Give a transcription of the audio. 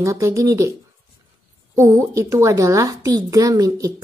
Anggap kayak gini deh. U itu adalah 3 min X.